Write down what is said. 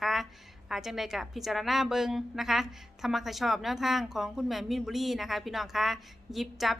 คะ จังใดก็พิจารณาเบิ่งนะคะ ถ้ามักถ้าชอบแนวทางของคุณแม่มีนบุรีนะคะ พี่น้องคะ หยิบจับ